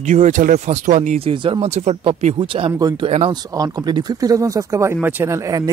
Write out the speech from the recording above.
Giveaway चल रहा है। First one is a German Shepherd puppy, which I am going to announce on completing 50,000 subscriber in my channel, and.